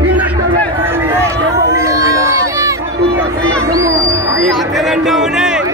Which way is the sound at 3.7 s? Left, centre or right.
Right.